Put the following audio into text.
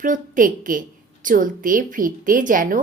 প্রত্যেককে চলতে ফিরতে যেন।